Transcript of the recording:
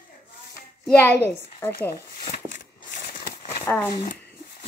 Yeah, it is. Okay.